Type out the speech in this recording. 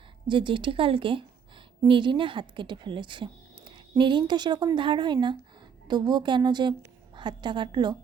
যে জেঠি কালকে নিরিনে হাত কেটে ফেলেছে। নিরিন তো সেরকম ধার হয় না, তবুও কেন যে হাতটা কাটলো।